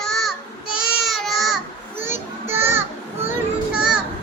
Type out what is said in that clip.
13, 14, 15।